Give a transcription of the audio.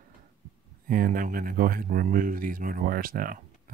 And I'm going to go ahead and remove these motor wires now.